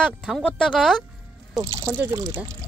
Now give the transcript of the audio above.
담궜다가 건져줍니다.